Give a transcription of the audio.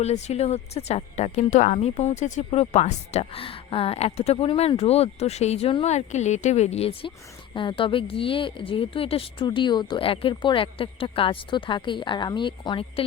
বলেছিল হচ্ছে 4টা, কিন্তু আমি পৌঁছেছি পুরো 5টা। এতটা পরিমাণ রোদ, তো সেই জন্য আর কি লেটে বেরিয়েছি। তবে গিয়ে যেহেতু এটা স্টুডিও, তো একের পর একটা একটা কাজ তো থাকেই, আর আমি অনেকটা।